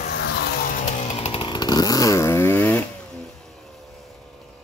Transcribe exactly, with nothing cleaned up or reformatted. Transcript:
(no speech)